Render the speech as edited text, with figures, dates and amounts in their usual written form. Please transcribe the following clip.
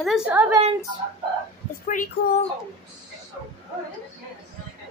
This event is pretty cool.